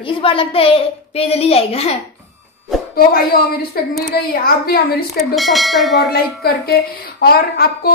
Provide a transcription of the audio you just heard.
इस बार लगता है पैदल ही जाएगा। तो भाइयों हमें रिस्पेक्ट मिल गई, आप भी हमें रिस्पेक्ट दो सब्सक्राइब और लाइक करके। और आपको।